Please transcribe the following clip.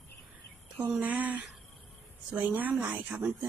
ทุ่งนาสวยงามหลายค่ะเพื่อนๆ